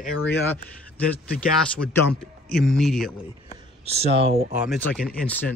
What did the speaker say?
Area, the gas would dump immediately. So it's like an instant.